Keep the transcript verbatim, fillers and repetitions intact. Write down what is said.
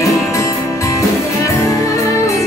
I was